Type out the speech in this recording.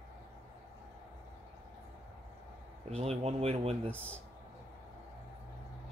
There's only one way to win this.